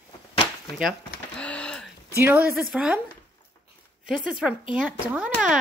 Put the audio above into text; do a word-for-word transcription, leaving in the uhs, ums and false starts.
Here we go. Do you know who this is from? This is from Aunt Donna.